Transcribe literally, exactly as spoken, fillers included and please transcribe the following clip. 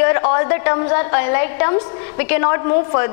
Here all the terms are unlike terms, we cannot move further.